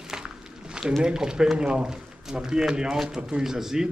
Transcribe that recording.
Se neko penjao na bijeli auto tu iza zida.